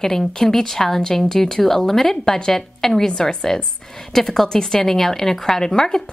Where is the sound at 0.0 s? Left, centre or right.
Centre.